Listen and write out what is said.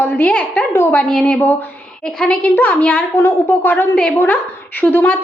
দিয়ে একটা ডো বানিয়ে নেব। এখানে কিন্তু আমি আর কোনো উপকরণ দেব না, শুধুমাত্র।